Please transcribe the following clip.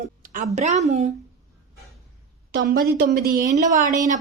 అబ్రాము 99 ఏండ్ల వాడైన.